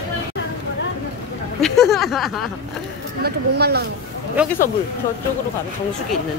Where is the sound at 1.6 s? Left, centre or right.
Centre.